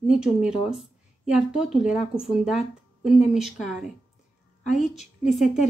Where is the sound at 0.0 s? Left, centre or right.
Centre.